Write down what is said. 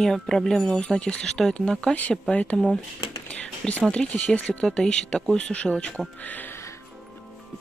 Не проблемно узнать, если что, это на кассе, поэтому присмотритесь, если кто-то ищет такую сушилочку.